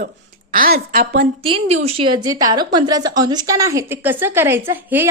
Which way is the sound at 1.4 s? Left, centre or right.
Right.